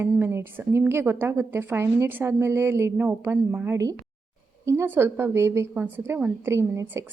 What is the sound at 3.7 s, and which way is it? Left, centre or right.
Speech, right.